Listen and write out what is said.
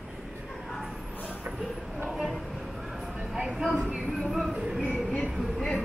I told you.